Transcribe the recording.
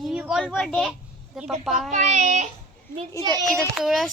ही कोलवट आहे, इथं पप्पा आहे, मिरच्या इथं तुळस.